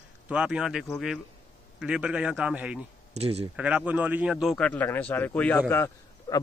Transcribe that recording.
तो आप यहाँ देखोगे लेबर का यहाँ काम है ही नहीं। जी जी। अगर आपको नॉलेज, यहाँ दो कट लगने सारे, कोई आपका। अब।